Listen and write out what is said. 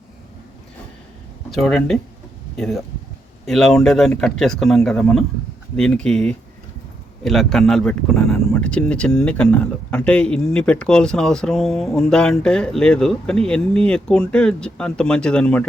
చూడండి, ఇదిగో ఇలా ఉండేదాన్ని కట్ చేసుకున్నాం కదా మనం. దీనికి ఇలా కన్నాలు పెట్టుకున్నాను అనమాట, చిన్ని చిన్ని కన్నాలు. అంటే ఇన్ని పెట్టుకోవాల్సిన అవసరం ఉందా అంటే లేదు, కానీ ఎన్ని ఎక్కువ ఉంటే అంత మంచిదన్నమాట.